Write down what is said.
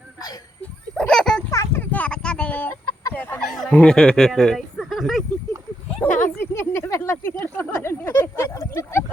എന്നെ വെള്ളത്തിൽ.